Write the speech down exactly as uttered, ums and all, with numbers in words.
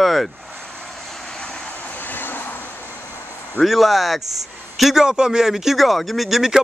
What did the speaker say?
Relax. Keep going for me, Amy. Keep going. Give me, give me a couple.